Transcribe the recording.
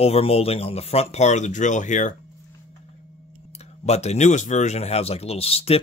Overmolding on the front part of the drill here. But the newest version has like a little